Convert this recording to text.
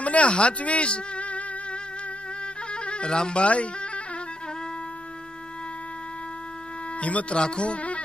તમને હાચવીશ. રામભાઈ, હિંમત રાખો.